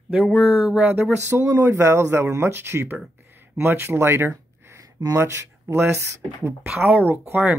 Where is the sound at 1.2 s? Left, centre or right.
Right.